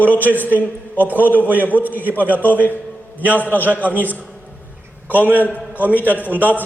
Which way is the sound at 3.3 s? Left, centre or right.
Left.